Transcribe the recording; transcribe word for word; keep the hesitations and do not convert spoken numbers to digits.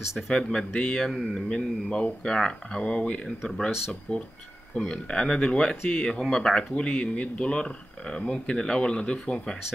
تستفاد ماديا من موقع هواوي Enterprise Support Community. أنا دلوقتي هم بعتولي مية دولار، ممكن الأول نضيفهم في حساب.